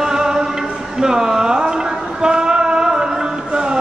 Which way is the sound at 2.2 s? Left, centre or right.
Centre.